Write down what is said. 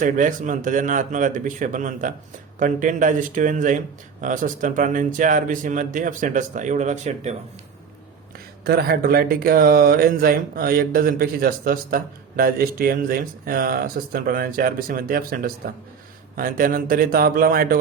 Bags म्हणतात त्यांना, आत्मघाती पिशव्या पण म्हणतात. Content digestive enzyme सस्तन प्राण्यांच्या RBCमध्ये अबसेंट असतात, एवढं लक्षात ठेवा. तर हायड्रोलायटिक एन्झाईम एक डझनपेक्षा जास्त असतात. डायजेस्टिव्ह एन्झाईम्स सस्तन प्राण्यांच्या RBCमध्ये ॲबसेंट असतात. आणि त्यानंतर येतं आपला.